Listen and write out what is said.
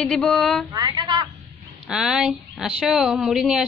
দিব। আয় আসো, মুড়ি নিয়ে।